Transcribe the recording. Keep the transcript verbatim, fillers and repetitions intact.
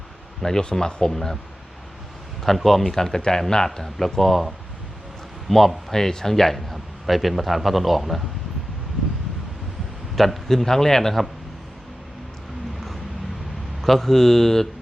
นายกสมาคมนะครับ ท่านก็มีการกระจายอำนาจนะครับ แล้วก็ มอบให้ช่างใหญ่นะครับ ไปเป็นประธานภาคตะวันออกนะ จัดขึ้นครั้งแรกนะครับ ก็คือ